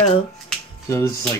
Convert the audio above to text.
So this is like.